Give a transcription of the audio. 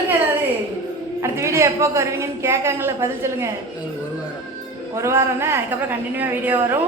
ஏதாவது அடுத்த வீடியோ எப்போ வருவீங்கன்னு கேட்காங்கல்ல, பதில் சொல்லுங்க. ஒரு வாரம். ஒரு வாரம்னா அதுக்கப்புறம் கண்டினியூவாக வீடியோ வரும்.